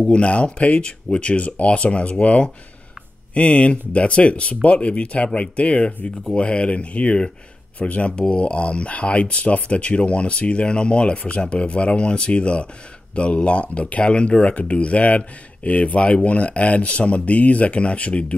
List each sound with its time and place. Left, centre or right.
0.1 s speech: left